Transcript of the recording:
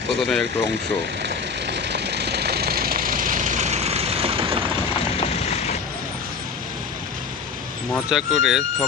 উৎপাদনের একটা অংশ। মাচা করে।